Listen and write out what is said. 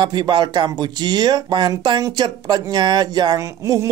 ភិបាលកម្ពុជាបានតាំងចិត្តប្តេជ្ញាយ៉ាងមោះ